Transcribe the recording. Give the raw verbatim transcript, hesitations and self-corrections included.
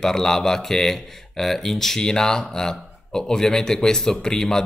Parlava che eh, in Cina, eh, ovviamente questo prima.